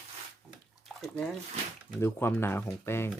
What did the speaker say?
เสร็จแล้ว ดูความหนาของแป้ง